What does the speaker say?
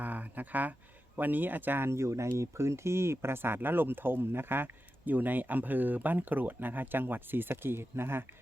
นะคะ วันนี้อาจารย์อยู่ในพื้นที่ปราสาทละลมทมนะคะ อยู่ในอำเภอบ้านกรวดนะคะ จังหวัดศรีสะเกษนะคะ